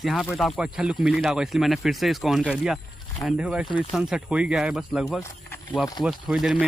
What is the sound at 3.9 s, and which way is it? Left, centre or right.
Speech, centre.